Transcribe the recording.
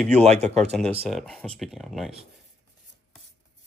If you like the cards in this set, speaking of nice.